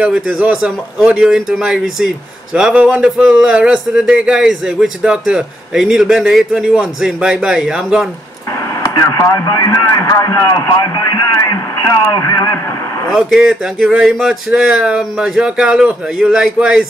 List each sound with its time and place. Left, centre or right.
0.0 s a man's voice: centre
8.9 s speech: left
10.0 s speech: left
13.1 s a man's voice: centre